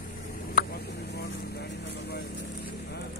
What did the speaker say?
ठुलो कति गर्नु जानिन नभए।